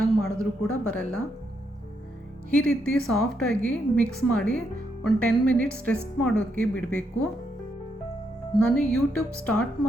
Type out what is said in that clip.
ಮಾಡಿದ್ರೂ ಕೂಡ ಬರಲ್ಲ. ಈ ರೀತಿ ಸಾಫ್ಟಾಗಿ ಮಿಕ್ಸ್ ಮಾಡಿ ಒಂದು 10 ಮಿನಿಟ್ಸ್ ರೆಸ್ಟ್ ಮಾಡೋಕ್ಕೆ ಬಿಡಬೇಕು. ನಾನು ಯೂಟ್ಯೂಬ್ ಸ್ಟಾರ್ಟ್.